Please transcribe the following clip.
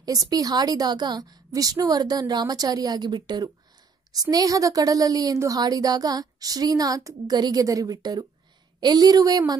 SP ಹಾಡಿದಾಗ Vishnuvardhan ರಾಮಚಾರಿಯಾಗಿ ಬಿಟ್ಟರು. ಸ್ನೇಹದ ಕಡಲಲ್ಲಿ ಎಂದು ಹಾಡಿದಾಗ ಶ್ರೀನಾಥ್ ಗರಿಗೆದರಿಬಿಟ್ಟರು. ಎಲ್ಲಿರುವೆ.